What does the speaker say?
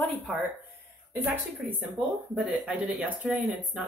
Body part is actually pretty simple, but I did it yesterday and it's not